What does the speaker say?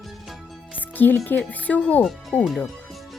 Скільки всього кульок?